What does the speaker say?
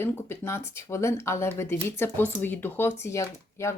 15 хвилин, але ви дивіться по своїй духовці, як.